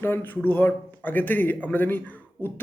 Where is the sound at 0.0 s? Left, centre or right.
Left.